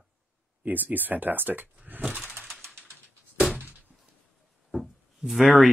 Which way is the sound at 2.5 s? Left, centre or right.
Centre.